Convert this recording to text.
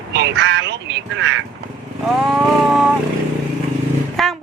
หม่องทาล่มอีกต่างหาก โอ้ ทาง